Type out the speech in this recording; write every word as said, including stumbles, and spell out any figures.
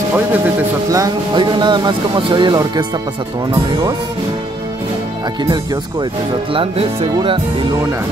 Hoy desde Tezoatlán, oigan nada más cómo se oye la orquesta Pasatono, amigos. Aquí en el kiosco de Tezoatlán de Segura y Luna.